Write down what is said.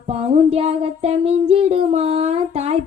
அப்பாவும் தியாகத்தை மிஞ்சிடுமா? தாய்.